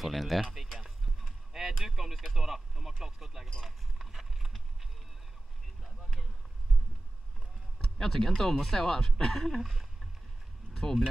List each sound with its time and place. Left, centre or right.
0.0 s speech: centre
0.7 s vehicle: centre
1.9 s speech: centre
3.6 s boat: centre
8.0 s speech: centre
9.6 s speech: centre
10.7 s a sound: centre